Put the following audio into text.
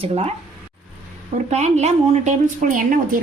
வச்சுக்கலாம். ஒரு பேனில் 3 டேபிள் ஸ்பூன் எண்ணெய் ஊற்றி.